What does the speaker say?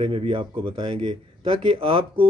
में भी आपको बताएंगे, ताकि आपको।